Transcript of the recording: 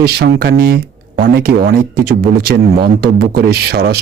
সংখ্যা নিয়ে অনেকে অনেক কিছু বলেছেন মন্তব্য করে স্বরাষ্ট্র।